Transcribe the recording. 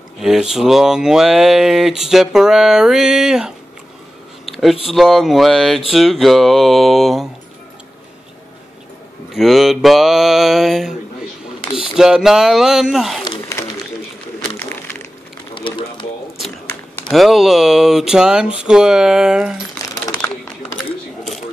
It's a long way to Tipperary. It's a long way to go. Goodbye, Staten Island. Hello, Times Square.